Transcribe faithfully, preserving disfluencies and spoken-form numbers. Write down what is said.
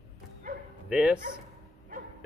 This.